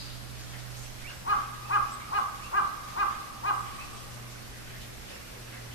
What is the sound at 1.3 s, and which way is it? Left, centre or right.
Crow, left.